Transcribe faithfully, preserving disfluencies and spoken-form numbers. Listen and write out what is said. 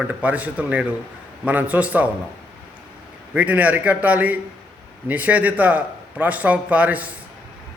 పరిస్థితులు నేడు మనం చూస్తూ ఉన్నాం. వీటిని అరికట్టాలి. నిషేధిత ప్లాస్టర్ ఆఫ్ పారిస్.